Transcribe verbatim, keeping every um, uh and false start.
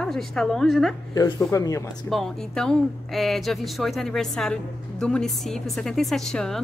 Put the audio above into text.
A gente está longe, né? Eu estou com a minha máscara. Bom, então, é, dia vinte e oito é aniversário do município, setenta e sete anos.